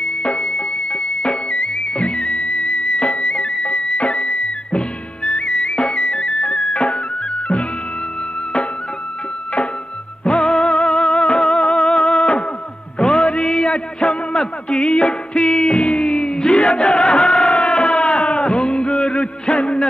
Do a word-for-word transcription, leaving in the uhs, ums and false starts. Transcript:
हो गोरिया चमकी उठी, जियत रहा। घुंघरू छन।